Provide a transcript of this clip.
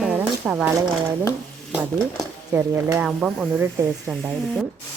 പകരം സവാളയായാലും മതി. ചെറിയുള്ളി ആകുമ്പം ഒന്നുകൂടി ടേസ്റ്റ് ഉണ്ടായിരിക്കും.